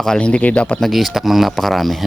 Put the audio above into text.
Hindi kayo dapat nag-i-stock ng napakarami.